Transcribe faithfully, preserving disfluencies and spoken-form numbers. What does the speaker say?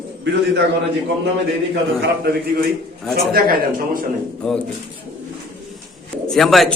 বিরোধিতা করে যে কম দামে দেই দেখে হয়তো খারাপটা বিক্রি করি, সব আচ্ছা। দেখাই দেন, সমস্যা নেই। ওকে সিয়াম ভাই।